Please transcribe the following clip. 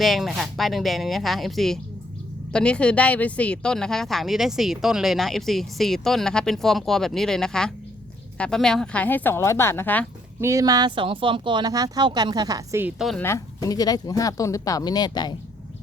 แดงนะคะป้ายแดงๆอย่างนี้นะคะ FC ตอนนี้คือได้ไปสี่ต้นนะคะกระถางนี้ได้สี่ต้นเลยนะ FC สี่ต้นนะคะ เป็นฟอร์มกอแบบนี้เลยนะคะ ค่ะป้าแมวขายให้200 บาทนะคะ มีมาสองฟอร์มกอนะคะ เท่ากันค่ะค่ะสี่ต้นนะอันนี้จะได้ถึงห้าต้นหรือเปล่าไม่แน่ใจ